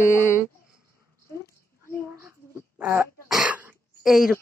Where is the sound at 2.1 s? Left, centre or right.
Right.